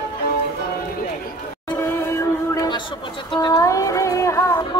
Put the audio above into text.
575 টাকা।